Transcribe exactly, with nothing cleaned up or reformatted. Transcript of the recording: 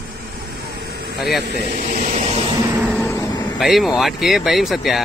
పరిగెత్తే భయం వాటికి భయం సత్య.